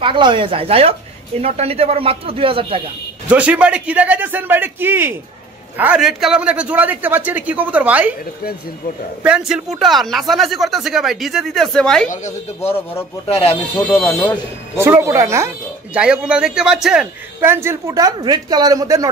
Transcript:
পাগলা হয়ে যায়। যাই হোক, এই নটটা নিতে পারো মাত্র 2000 টাকা। জসিম ভাই, কি দেখাইতেছেন ভাই? এটা কি? হ্যাঁ, রেড কালার মধ্যে একটা জোড়া দেখতে পাচ্ছি, এটা কি কবুতর ভাই? এটা পেন্সিল পোটার। পেন্সিল পুটার নাচানাচি করতেছে কে ভাই? ডিজে দিতেছে ভাই। আমার কাছে তো বড় বড় পোটার, আমি ছোট মানুষ। ছোট পোটার না? যাই হোক, বন্ধুরা দেখতে পাচ্ছেন পেন্সিল পুটার রেড কালারের মধ্যে।